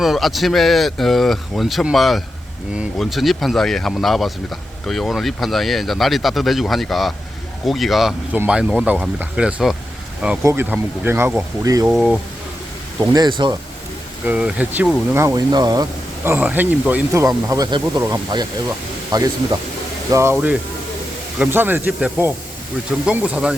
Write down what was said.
오늘 아침에 원천마을 원천 입판장에 한번 나와봤습니다. 거기 오늘 입판장에 이제 날이 따뜻해지고 하니까 고기가 좀 많이 나온다고 합니다. 그래서 고기도 한번 구경하고 우리 요 동네에서 그 횟집을 운영하고 있는 행님도 인터뷰 한번 해보도록 한번 하겠습니다. 자, 우리 금산횟집 대표 우리 정동구 사장님.